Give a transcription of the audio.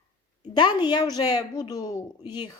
Далі я вже буду їх.